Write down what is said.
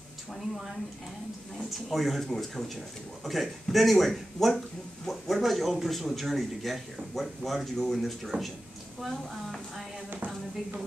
21 and 19. Oh, your husband was coaching, I think it was. Okay, but anyway, what about your own personal journey to get here? Why did you go in this direction? Well, I'm a big believer.